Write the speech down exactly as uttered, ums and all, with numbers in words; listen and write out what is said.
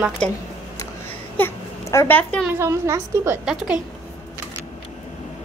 Locked in. Yeah, our bathroom is almost nasty, but that's okay.